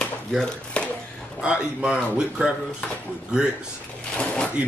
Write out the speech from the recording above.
You got it? Yeah. I eat mine with crackers, with grits. I eat